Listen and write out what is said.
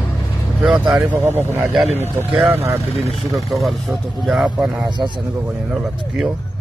Nipewa taarifa kwamba kuna ajali imetokea na inabidi nishuke kutoka Lushoto kuja hapa, na sasa niko kwenye eneo la tukio.